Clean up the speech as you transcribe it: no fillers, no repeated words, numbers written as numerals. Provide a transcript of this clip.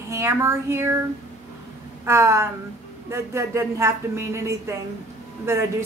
Hammer here. That doesn't have to mean anything, but I do